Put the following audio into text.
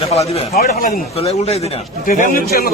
ফেলা দিবে? হ্যাঁ, এটা ফেলা দিমু। তাহলে উল্টাই দিন। এমনি।